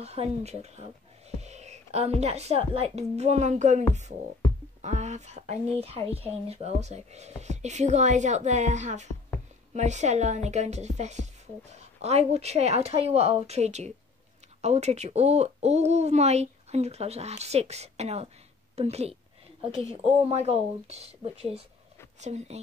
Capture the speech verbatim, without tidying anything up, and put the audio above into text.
Hundred Club. Um, that's uh, like the one I'm going for. I have, I need Harry Kane as well. So if you guys out there have Mo Salah and are going to the festival, I will trade. I'll tell you what I'll trade you. I will trade you all, all of my hundred clubs. I have six, and I'll complete. I'll give you all my golds, which is seven, eight.